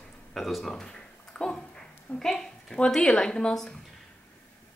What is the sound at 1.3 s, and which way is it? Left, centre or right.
A woman's voice, centre.